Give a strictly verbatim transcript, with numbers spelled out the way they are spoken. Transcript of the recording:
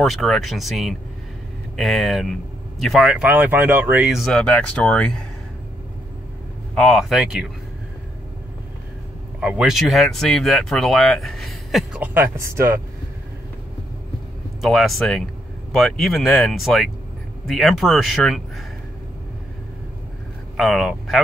Course correction scene, and you fi- finally find out Rey's uh, backstory. Ah, oh, thank you. I wish you hadn't saved that for the la- last, uh, the last thing. But even then, it's like the Emperor shouldn't. I don't know. Have